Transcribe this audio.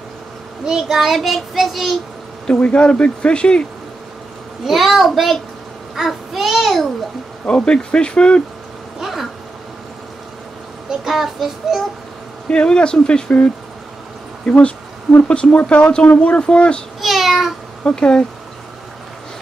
You got a big fishy? Do we got a big fishy? No, big a food. Oh, big fish food? Yeah. They got a fish food? Yeah, we got some fish food. You want to put some more pellets on the water for us? Yeah. Okay.